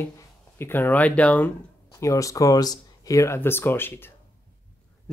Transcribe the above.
You can write down your scores here at the score sheet.